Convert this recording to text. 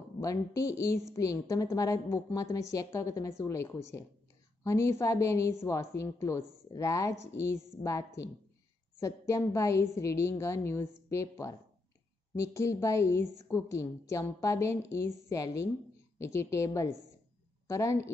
Bunty is playing. તમે તમારા બુકમાં તમે ચેક કરો કે તમે શું લખ્યું છે. Hanifaben is washing clothes. Raj is bathing. Satyambhai is reading a newspaper. Nikhilbhai is cooking. Champaben is selling vegetables. Karan.